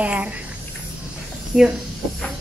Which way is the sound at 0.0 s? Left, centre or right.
Right.